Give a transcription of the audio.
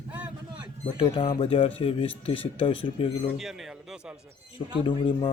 બટેટાના બજાર છે 20થી 27 રૂપિયા કિલો. સૂકી ડુંગળીમાં.